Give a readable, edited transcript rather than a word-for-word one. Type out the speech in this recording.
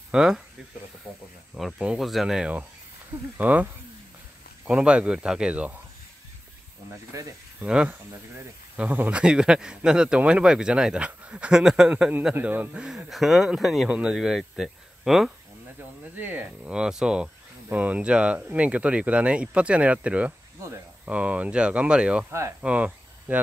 うん？レフトだとポンコツだ。俺ポンコツじゃねえよ。うん？このバイクより高えぞ。同じぐらいで。うん？同じぐらいで。同じぐらい。なんだってお前のバイクじゃないだろ。なんで、何同じぐらいって。うん？同じ同じ。あ、そう。うん、じゃあ免許取り行くだね。一発屋狙ってる？そうだよ。うん、じゃあ頑張れよ。はい。うん。じゃあ。